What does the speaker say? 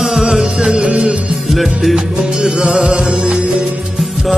चल लट घुंघराले।